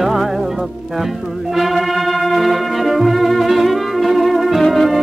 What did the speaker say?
Isle of Capri.